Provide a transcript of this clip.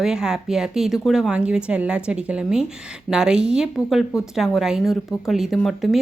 ஹாப்பியாக இருக்குது. இது கூட வாங்கி வச்ச எல்லா செடிகளுமே நிறைய பூக்கள் பூத்துட்டாங்க. ஒரு 500 பூக்கள் இது மட்டுமே.